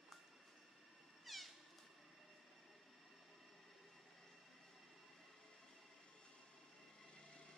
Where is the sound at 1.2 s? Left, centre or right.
Centre.